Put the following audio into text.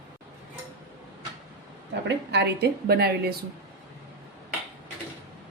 તો આપણે આ રીતે બનાવી લેશું.